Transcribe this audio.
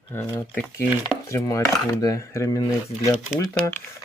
Такий тримач буде ремінець для пульта.